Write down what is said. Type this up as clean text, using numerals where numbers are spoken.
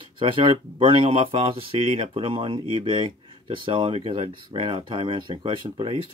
So I started burning all my files to CD, and I put them on eBay to sell them because I just ran out of time answering questions. But I used to